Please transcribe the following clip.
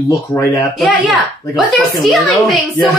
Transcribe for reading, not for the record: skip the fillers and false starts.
Look right at them. Yeah. Like but they're stealing things, so